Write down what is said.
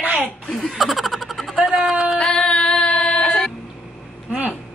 Tada!